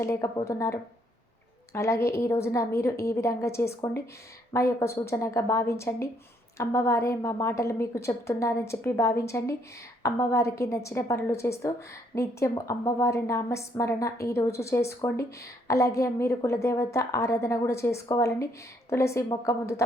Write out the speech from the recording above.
లేకపోతున్నారు. అలాగే ఈ రోజున మీరు ఈ విధంగా చేసుకోండి. మా యొక్క సూచనగా భావించండి. అమ్మవారే మా మాటలు మీకు చెప్తున్నారని చెప్పి భావించండి. అమ్మవారికి నచ్చిన పనులు చేస్తూ నిత్యం అమ్మవారి నామస్మరణ ఈరోజు చేసుకోండి. అలాగే మీరు కులదేవత ఆరాధన కూడా చేసుకోవాలండి. తులసి మొక్క ముందు.